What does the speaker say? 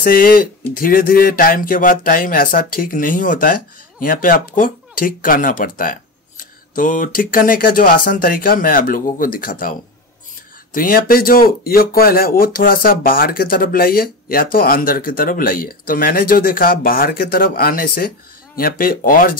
ऐसे धीरे धीरे टाइम के बाद टाइम ऐसा ठीक नहीं होता है, यहाँ पे आपको ठीक करना पड़ता है। तो ठीक करने का जो आसान तरीका मैं आप लोगों को दिखाता हूँ। तो यहाँ पे जो ये कॉइल है वो थोड़ा सा बाहर के तरफ लाइए या तो अंदर की तरफ लाइए। तो मैंने जो देखा बाहर के तरफ आने से यहाँ पे और